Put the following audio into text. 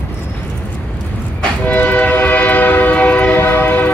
(no speech)